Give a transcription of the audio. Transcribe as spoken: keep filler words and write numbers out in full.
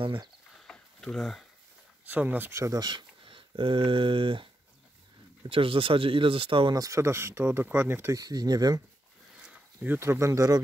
Które są na sprzedaż. Yy, chociaż w zasadzie ile zostało na sprzedaż, to dokładnie w tej chwili nie wiem. Jutro będę robił.